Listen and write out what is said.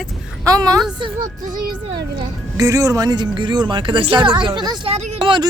Ama Nasıl fotosu yüzüme bile. Görüyorum anneciğim, görüyorum, arkadaşlar da gördü. Arkadaşlar. Ama.